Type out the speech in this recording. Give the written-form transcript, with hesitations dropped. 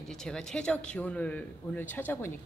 이제 제가 최저 기온을 오늘 찾아보니까.